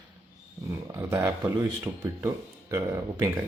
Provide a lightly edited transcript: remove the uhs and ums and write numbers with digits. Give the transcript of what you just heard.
ಅರ್ಧ ಆ್ಯಪಲು, ಇಷ್ಟು ಉಪ್ಪಿಟ್ಟು, ಉಪ್ಪಿನಕಾಯಿ.